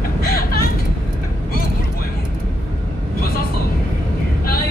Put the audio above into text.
물 뭐예요? 누가 쌌어?